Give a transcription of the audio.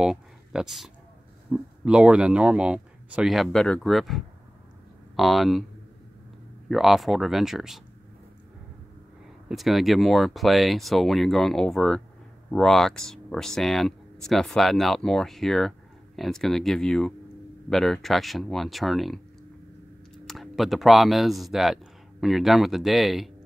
That's lower than normal, so you have better grip on your off-road adventures. It's going to give more play, so when you're going over rocks or sand, it's going to flatten out more here, and it's going to give you better traction when turning. But the problem is that when you're done with the day,